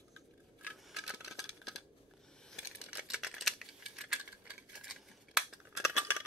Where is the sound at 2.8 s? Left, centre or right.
Centre.